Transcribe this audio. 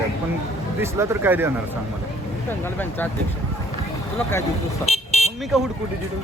पण दिसला तर काय देणार सांग मला? कंगाल बँकचा अध्यक्ष, तुला काय देऊ तू सांग. मग मी का हुडकू डिजिटल?